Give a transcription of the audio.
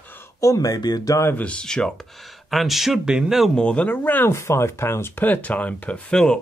or maybe a diver's shop, and should be no more than around £5 per time per fill-up.